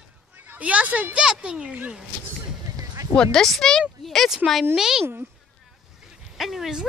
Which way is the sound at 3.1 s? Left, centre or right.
Centre.